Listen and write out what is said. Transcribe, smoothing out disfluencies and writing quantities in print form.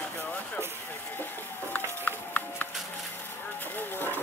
Go. I found a ticket. We're working.